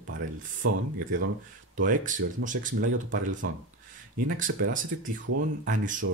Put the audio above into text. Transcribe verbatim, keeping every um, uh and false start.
Παρελθόν, γιατί εδώ το έξι, ο αριθμός έξι μιλάει για το παρελθόν, ή να ξεπεράσετε τυχόν ανισορροπίες.